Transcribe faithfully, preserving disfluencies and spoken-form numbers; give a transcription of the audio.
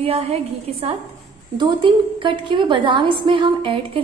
लिया है घी के साथ। दो तीन कट किए हुए बादाम इसमें हम ऐड करेंगे।